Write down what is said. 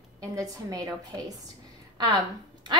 in the tomato paste. I